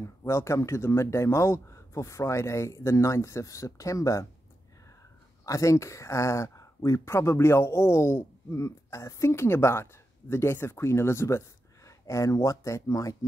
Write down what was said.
Welcome to the Midday Mole for Friday, the 9th of September. I think we probably are all thinking about the death of Queen Elizabeth and what that might